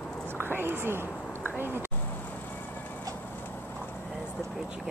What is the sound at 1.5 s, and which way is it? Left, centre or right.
Speech, right.